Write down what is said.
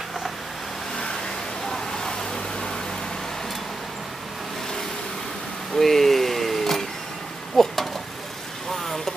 Wih. Wah, mantep.